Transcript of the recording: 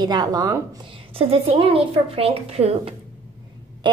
That long. So the thing you need for prank poop.